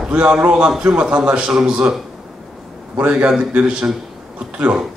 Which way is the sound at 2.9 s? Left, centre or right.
Right.